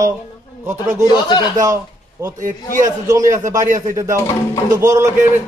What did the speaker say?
কতটা গরু আছে এটা দাও, কি আছে, জমি আছে, বাড়ি আছে, এটা দাও। কিন্তু বড় লোকের।